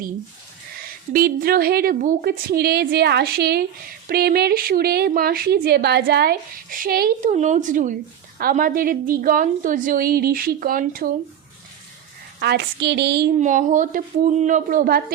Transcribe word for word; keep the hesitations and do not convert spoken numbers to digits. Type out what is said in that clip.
বিদ্রোহের বুক ছিঁড়ে যে আসে, প্রেমের সুরে বাঁশি যে বাজায়, সেই তো নজরুল, আমাদের দিগন্ত জয়ী ঋষিকণ্ঠ। আজকের এই মহৎ পূর্ণ প্রভাতে।